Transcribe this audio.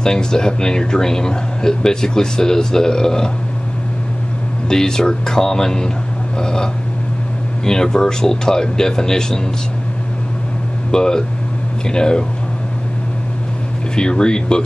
Things that happen in your dream. It basically says that these are common universal type definitions, but you know, if you read books